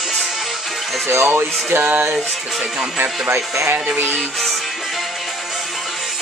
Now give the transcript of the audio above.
As it always does, because I don't have the right batteries.